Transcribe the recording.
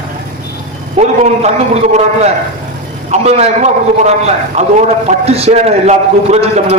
ஒரு பவுன் தங்கம் கொடுக்க போறாருல, 50,000 ரூபாய் கொடுக்க போறாருல, அதோட பட்டு சேலை எல்லாத்துக்கும் புரட்சி தமிழர்.